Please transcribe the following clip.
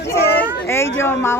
এই যে মামা।